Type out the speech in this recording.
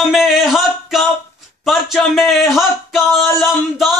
हक का, परचमे हक का अलमदार।